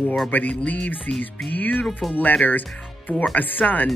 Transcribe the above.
War, but he leaves these beautiful letters for a son.